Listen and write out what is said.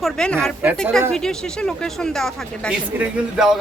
করবেন। আর প্রত্যেকটা ভিডিও শেষে লোকেশন দেওয়া থাকে, দেখেন। স্ক্রিনে কিন্তু দেওয়া।